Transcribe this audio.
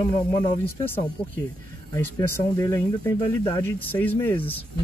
Uma nova inspeção, porque a inspeção dele ainda tem validade de 6 meses.